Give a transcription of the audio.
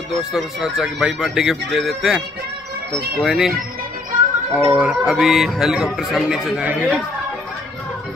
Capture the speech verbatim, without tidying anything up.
दोस्तों को सोचा कि भाई बर्थडे गिफ्ट दे देते हैं, तो कोई नहीं। और अभी हेलीकॉप्टर से हम नीचे जाएंगे।